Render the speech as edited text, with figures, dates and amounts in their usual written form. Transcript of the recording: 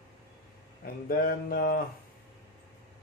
And then.